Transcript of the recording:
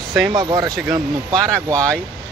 Sema agora chegando no Paraguai.